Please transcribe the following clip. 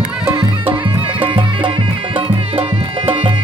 (no speech)